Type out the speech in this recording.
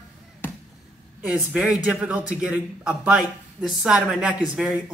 It's very difficult to get a bite. This side of my neck is very